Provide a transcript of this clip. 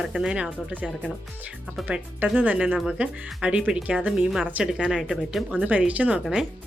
ചേർക്കുന്നതിനകത്തോട്ട് ചേർക്കണം. അപ്പോൾ പെട്ടെന്ന് തന്നെ നമുക്ക് അടി പിടിക്കാതെ മീൻ മറച്ചെടുക്കാനായിട്ട് പറ്റും. ഒന്ന് പരീക്ഷിച്ച് നോക്കണേ.